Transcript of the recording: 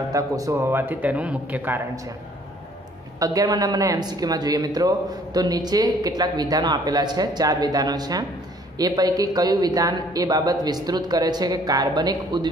કોષો હોવાથી તેનું મુખ્ય કારણ છે. 11મા નંબરના એમસીક્યુમાં જોઈએ મિત્રો, તો નીચે કેટલાક વિધાનો આપેલા છે, ચાર વિધાનો છે. એ પૈકી કયું વિધાન એ બાબત વિસ્તૃત કરે છે કે કાર્બનિક